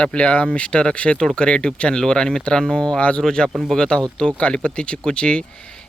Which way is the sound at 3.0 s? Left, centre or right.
Left.